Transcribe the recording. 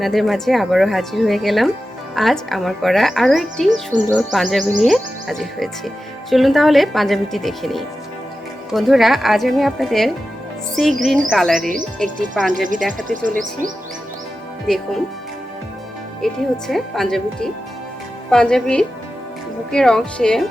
আপনাদের মাঝে আবারও হাজির হয়ে গেলাম। আজ আমার করা আরও একটি সুন্দর পাঞ্জাবি নিয়ে হাজির হয়েছি। চলুন তাহলে পাঞ্জাবিটি দেখে নিই। বন্ধুরা, আজ আমি আপনাদের সি গ্রিন কালারের একটি পাঞ্জাবি দেখাতে চলেছি। দেখুন, এটি হচ্ছে পাঞ্জাবিটি। পাঞ্জাবির বুকের অংশে